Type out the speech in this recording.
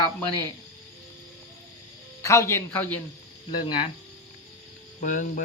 ครับ มื้อนี้ข้าวเย็น ข้าวเย็น เลิกงาน เบิ่ง